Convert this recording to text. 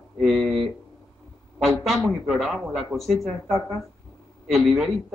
Pautamos y programamos la cosecha de estacas, el viverista.